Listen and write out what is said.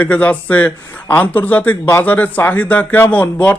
যাচ্ছে, আন্তর্জাতিক বাজারে চাহিদা কেমন?